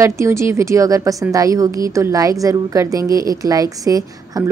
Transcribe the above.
करती हूँ जी। वीडियो अगर पसंद आई होगी तो लाइक ज़रूर कर देंगे, एक लाइक से हम।